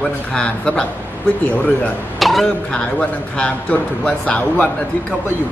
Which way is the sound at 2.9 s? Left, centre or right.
Centre.